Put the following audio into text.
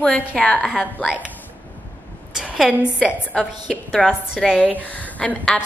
Workout. I have like 10 sets of hip thrusts today. I'm